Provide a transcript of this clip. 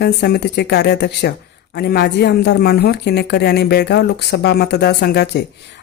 समितीचे कार्याध्यक्ष आणि माजी आमदार मनोहर किणेकर यांनी बेळगाव लोकसभा मतदारसंघाचे.